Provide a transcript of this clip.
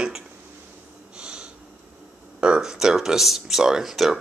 Or therapist, sorry, therapist.